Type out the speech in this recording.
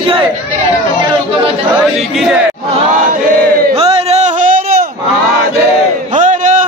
जय. हर हर महादेव, हर.